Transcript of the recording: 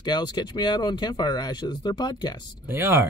Gals Catch Me Out on Campfire Ashes, their podcast. They are.